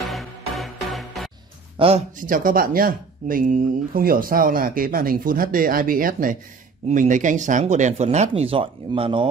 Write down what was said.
Xin chào các bạn nhé. Mình không hiểu sao là cái màn hình Full HD IPS này, mình lấy cái ánh sáng của đèn flash mình dọi mà nó.